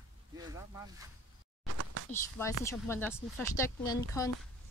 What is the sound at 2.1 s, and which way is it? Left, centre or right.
Speech, centre.